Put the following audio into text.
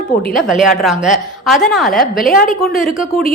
போட்டியில விளையாடுறாங்க. அதனால விளையாடி கொண்டு இருக்கக்கூடிய